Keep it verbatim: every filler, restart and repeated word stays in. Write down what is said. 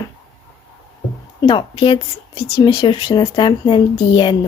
No, więc widzimy się już przy następnym dniu.